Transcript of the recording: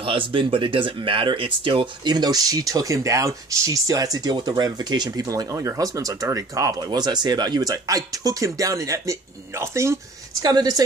Husband, but it doesn't matter. It's still, even though she took him down, she still has to deal with the ramification. People are like, oh, your husband's a dirty cop. Like, what does that say about you? It's like, I took him down and that meant nothing. It's kind of the same.